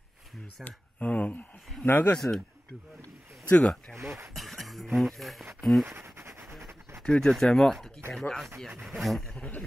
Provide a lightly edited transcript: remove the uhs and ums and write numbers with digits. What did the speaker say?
女山。嗯，哪个是？这个。这个叫摘帽。摘帽。嗯。